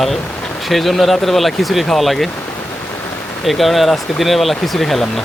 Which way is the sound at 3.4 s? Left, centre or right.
Centre.